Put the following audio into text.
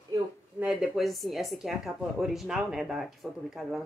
Eu, né, depois, assim, essa aqui é a capa original, né, que foi publicada lá.